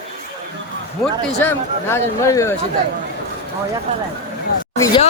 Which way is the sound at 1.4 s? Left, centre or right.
Centre.